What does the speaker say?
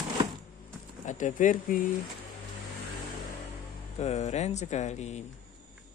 Ada Barbie. Keren sekali.